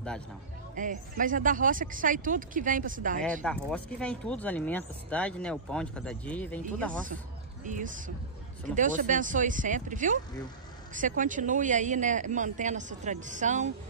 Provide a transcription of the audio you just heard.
Cidade, não. É, mas é da roça que sai tudo que vem pra cidade. É da roça que vem tudo os alimentos pra cidade, né? O pão de cada dia, vem tudo da roça. Isso. Que Deus te abençoe sempre, viu? Viu? Que você continue aí, né, mantendo essa tradição.